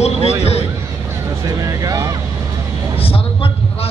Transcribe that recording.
भी थे। सरपट।